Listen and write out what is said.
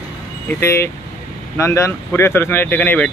इथे Nandan courier service या ठिकाणी भेट.